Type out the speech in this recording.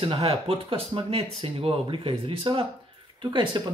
Se nahaja podkast magnet, se je njegova oblika izrisala. Tukaj se pa